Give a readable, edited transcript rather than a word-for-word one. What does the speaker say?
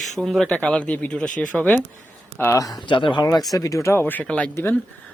সুন্দর একটা কালার দিয়ে ভিডিওটা শেষ হবে। যাদের ভালো লাগছে ভিডিওটা অবশ্যই একটা লাইক দিবেন।